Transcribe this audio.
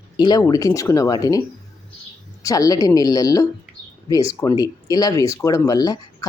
ఇలా ఉడికించుకున్న వాటిని చల్లటి నీళ్ళల్లో వేసుకోండి. ఇలా వేసుకోవడం వల్ల.